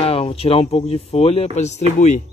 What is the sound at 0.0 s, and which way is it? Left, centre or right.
Speech, left.